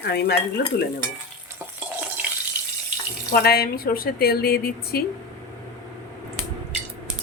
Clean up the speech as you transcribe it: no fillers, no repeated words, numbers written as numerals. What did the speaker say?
আমি মাছগুলো তুলে নেব। কড়াই আমি সর্ষের তেল দিয়ে দিচ্ছি।